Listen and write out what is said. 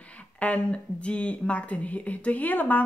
En die maakt de hele maand.